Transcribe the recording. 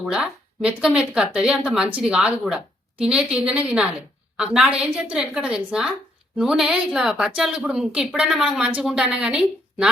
కూడా మెతక మెతక వస్తుంది, అంత మంచిది కాదు కూడా. తినే తీరుగానే తినాలి. నాడు ఏం చేస్తారు వెనకట తెలుసా, నూనె ఇట్లా పచ్చళ్ళు ఇప్పుడు ఇంక ఇప్పుడన్నా మనకు మంచిగా ఉంటానే కానీ.